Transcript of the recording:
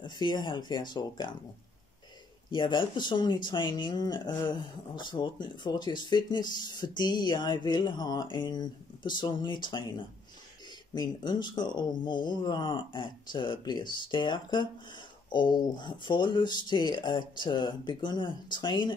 74 år gammel. Jeg valgte personlig træning hos Fortius Fitness, fordi jeg ville have en personlig træner. Min ønske og mål var at blive stærkere og få lyst til at begynde at træne.